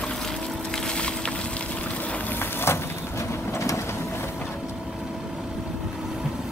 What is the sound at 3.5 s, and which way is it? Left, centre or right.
Vehicle, left.